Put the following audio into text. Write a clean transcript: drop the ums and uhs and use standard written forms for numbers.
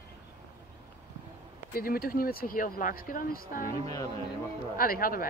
Die moet toch niet met zijn geel vlagje dan nu staan? Nee, niet meer, nee, die mag weg. Allee, ga weg.